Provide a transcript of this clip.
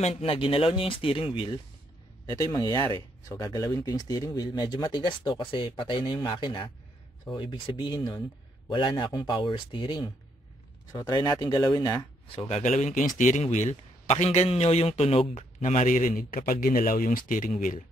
Moment na ginalaw niyo yung steering wheel, ito yung mangyayari. So gagalawin ko yung steering wheel. Medyo matigas to kasi patay na yung makina. So ibig sabihin nun, wala na akong power steering. So try natin galawin na. So gagalawin ko yung steering wheel. Pakinggan nyo yung tunog na maririnig kapag ginalaw yung steering wheel.